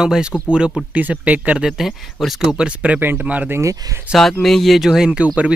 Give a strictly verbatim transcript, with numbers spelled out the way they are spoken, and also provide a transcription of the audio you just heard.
भाई इसको पूरे पुट्टी से पैक कर देते हैं और इसके ऊपर स्प्रे पेंट मार देंगे। साथ में ये जो है इनके ऊपर भी।